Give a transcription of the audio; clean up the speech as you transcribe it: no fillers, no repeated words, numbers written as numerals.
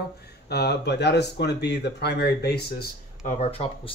But that is going to be the primary basis of our tropical.